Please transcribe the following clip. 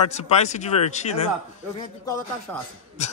Participar e se divertir, né? Exato. Eu vim aqui por causa da cachaça.